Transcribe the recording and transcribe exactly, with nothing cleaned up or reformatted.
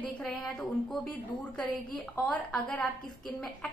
दिख रहे हैं तो उनको भी दूर करेगी। और अगर आपकी स्किन में।